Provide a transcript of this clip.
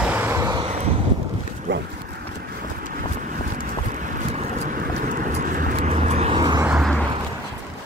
Run.